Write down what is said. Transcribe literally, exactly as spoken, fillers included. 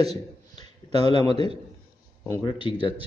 আছে? তাহলে আমাদের অঙ্কটা ঠিক যাচ্ছে।